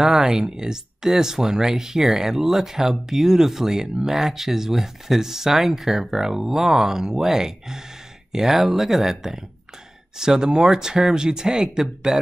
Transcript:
9 is this one right here, and look how beautifully it matches with the sine curve for a long way. Yeah, look at that thing. So the more terms you take, the better.